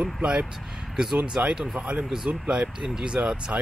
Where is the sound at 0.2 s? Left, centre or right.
Right.